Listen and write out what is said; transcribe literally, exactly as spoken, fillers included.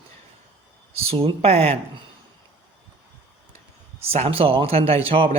ศูนย์ แปด สาม สอง ท่านใดชอบ